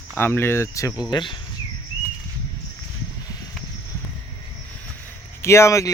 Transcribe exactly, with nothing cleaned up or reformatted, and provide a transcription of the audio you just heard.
আম নিয়ে যাচ্ছে পুকুরের। কি আম এগুলি?